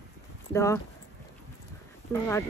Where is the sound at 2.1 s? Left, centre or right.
Centre.